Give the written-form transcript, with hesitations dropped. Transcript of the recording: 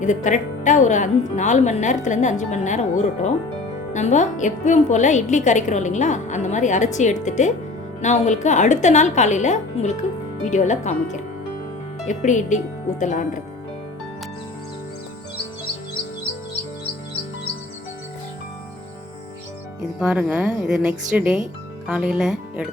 இது கரெக்டாக ஒரு 4 மணி நேரத்துலேருந்து 5 மணி நேரம் ஊறட்டும். நம்ம எப்பயும் போல் இட்லி கரைக்கிறோம் இல்லைங்களா, அந்த மாதிரி அரைச்சி எடுத்துகிட்டு நான் உங்களுக்கு அடுத்த நாள் காலையில் உங்களுக்கு வீடியோவில் காமிக்கிறேன் எப்படி இட்லி ஊற்றலான்றது. இது பாருங்கள், இது நெக்ஸ்ட் டே காலையில்.